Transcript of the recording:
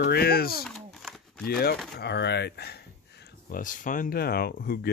There is. Yep. All right. Let's find out who